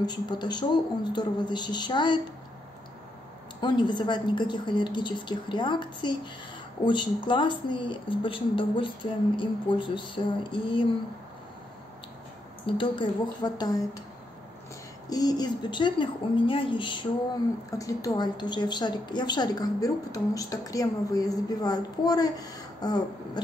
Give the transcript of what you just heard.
Очень подошел, он здорово защищает, он не вызывает никаких аллергических реакций, очень классный, с большим удовольствием им пользуюсь, и надолго его хватает. И из бюджетных у меня еще от L'Etoile тоже я в шариках беру, потому что кремовые забивают поры.